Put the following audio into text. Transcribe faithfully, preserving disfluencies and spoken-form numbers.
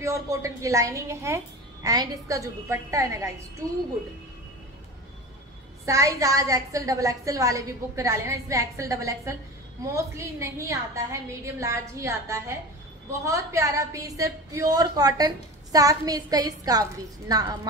Pure cotton की lining है and इसका जो दुपट्टा है ना guys, to good. Size आज XL double XL वाले भी बुक करा लेना, इसमें XL double XL mostly नहीं आता है, मीडियम लार्ज ही आता है। बहुत प्यारा पीस है, प्योर कॉटन, साथ में इसका ये स्कार्फ भी।